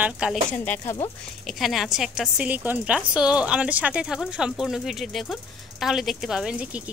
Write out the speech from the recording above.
Collection দেখাবো। এখানে আছে একটা silicon bra. So আমাদের সাথে থাকুন, সম্পূর্ণ ভিডিও দেখুন, তাহলে দেখতে পাবেন যে কি কি।